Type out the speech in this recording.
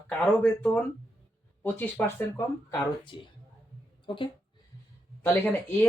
কারো বেতন 25% কম কারোর চেয়ে। ওকে, তাহলে এখানে এ।